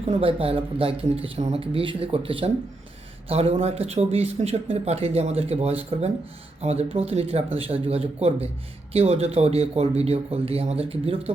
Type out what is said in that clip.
কোনো ভাই পায়েল আপুর দায়িত্ব নিতে চান, ওনাকে বিয়ে শাদী করতে চান, তাহলে ওনার একটা ছবি স্ক্রিনশট মেরে পাঠিয়ে দিয়ে আমাদেরকে ভয়েস করবেন। আমাদের প্রতিনিধিরা আপনাদের সাথে যোগাযোগ করবে। কেউ অযথা audio call, video call দিয়ে আমাদেরকে বিরক্ত।